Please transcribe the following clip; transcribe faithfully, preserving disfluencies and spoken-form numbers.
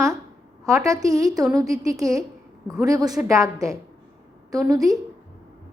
হঠাৎই তনুদির দিকে ঘুরে বসে ডাক দেয়, তনুদি।